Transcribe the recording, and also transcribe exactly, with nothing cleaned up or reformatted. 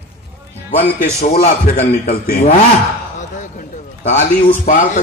बन के शोला फेंकन निकलते हैं। वाह। ताली उस पार तक।